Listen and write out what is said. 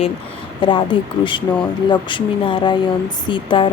Radhekrishna, Laxminarayan, Sita.